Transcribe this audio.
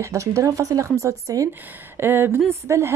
11 درهم فاصلة 95. بالنسبة.